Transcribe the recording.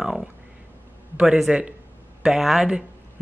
But is it bad?